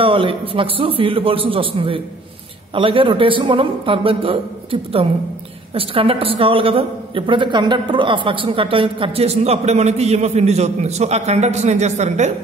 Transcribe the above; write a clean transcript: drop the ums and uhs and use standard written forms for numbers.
కావాలి, flux field poles నుంచి వస్తుంది. అలాగే రొటేషన్ మనం టర్బైన్తో తిప్పుతాము. నెక్స్ట్ కండక్టర్స్ కావాలి కదా, ఎప్పుడైతే కండక్టర్ ఆ ఫ్లక్స్ని కట్ చేసిందో అప్పుడే మనకి ఈఎంఎఫ్ ఇండ్యూస్ అవుతుంది. సో ఆ కండక్టర్స్ ఏం చేస్తారంటే